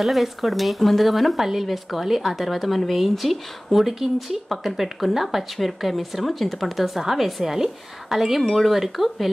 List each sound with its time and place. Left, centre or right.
0.0 s speech: centre
6.8 s speech: centre